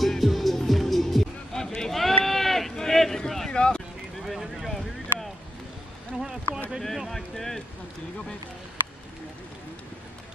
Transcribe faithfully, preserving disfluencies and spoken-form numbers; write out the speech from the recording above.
Here we go, here we go.